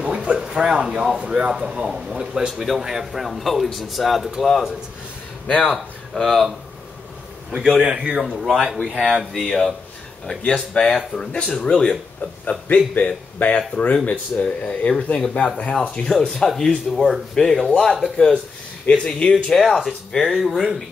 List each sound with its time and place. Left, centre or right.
0.0 s speech: right; by 6.5 s centre
7.5 s speech: centre
9.3 s speech: centre
10.4 s speech: left
12.4 s speech: left
19.4 s speech: centre